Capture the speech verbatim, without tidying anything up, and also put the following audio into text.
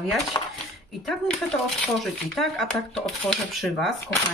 I tak muszę to otworzyć, i tak, a tak to otworzę przy Was, kochani.